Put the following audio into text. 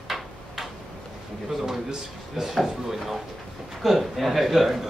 By the way, this is really helpful. Good. Okay, good.